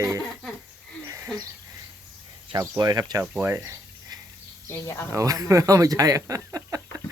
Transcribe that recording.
ชาวกล้วยครับชาวกล้วย อย่าเอา เอา ไม่ใช่